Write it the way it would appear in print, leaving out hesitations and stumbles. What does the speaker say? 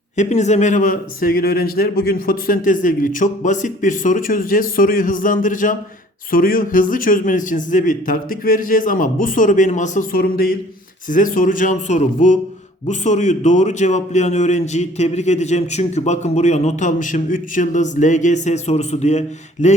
Hepinize merhaba sevgili öğrenciler. Bugün fotosentezle ilgili çok basit bir soru çözeceğiz. Soruyu hızlandıracağım. Soruyu hızlı çözmeniz için size bir taktik vereceğiz ama bu soru benim asıl sorum değil. Size soracağım soru bu. Bu soruyu doğru cevaplayan öğrenciyi tebrik edeceğim. Çünkü bakın buraya not almışım 3 yıldız LGS sorusu diye.